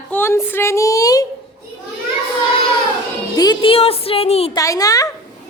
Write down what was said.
কোন শ্রেণী? দ্বিতীয় শ্রেণী, তাই না?